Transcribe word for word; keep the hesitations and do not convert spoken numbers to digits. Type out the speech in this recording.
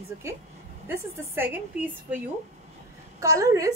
Okay, this is the second piece for you. Color is